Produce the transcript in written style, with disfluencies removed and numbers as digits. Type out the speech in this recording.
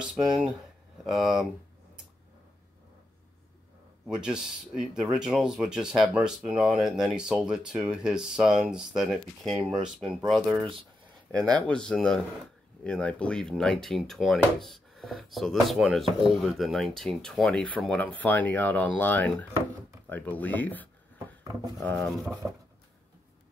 Mersman would just, the originals would just have Mersman on it, and then he sold it to his sons. Then it became Mersman Brothers, and that was in I believe 1920s. So this one is older than 1920 from what I'm finding out online, I believe.